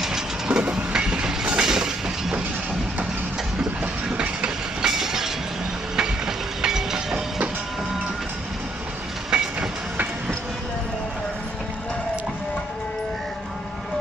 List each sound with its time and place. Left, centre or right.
0.0 s train: centre
3.8 s train: right
4.9 s train: centre
9.3 s train: centre